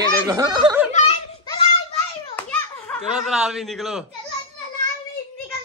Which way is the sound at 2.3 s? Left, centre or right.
Centre.